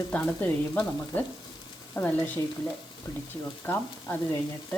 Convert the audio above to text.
തണുത്ത് കഴിയുമ്പോൾ നമുക്ക് നല്ല ഷേപ്പിൽ പിടിച്ച് വെക്കാം. അത് കഴിഞ്ഞിട്ട്.